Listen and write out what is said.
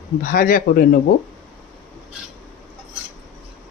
ভাজা করে নেব।